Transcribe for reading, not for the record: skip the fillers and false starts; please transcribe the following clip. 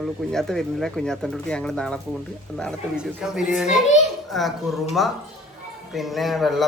കുഞ്ഞാത്ത വരുന്നില്ല. കുഞ്ഞാത്തന്റെ അടുത്ത് ഞങ്ങൾ നാളെ പോകുന്നുണ്ട്. അപ്പം നാളത്തെ വീഡിയോ ബിരിയാണി, കുറുമ, പിന്നെ വെള്ള.